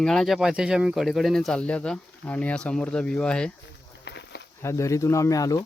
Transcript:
हिंगणाच्या पायथ्याशी आम्ही कडेकडेने चालले आता आणि ह्या समोरचा व्ह्यू आहे. ह्या दरीतून आम्ही आलो.